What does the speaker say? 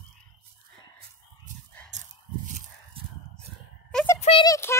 It's a pretty cat.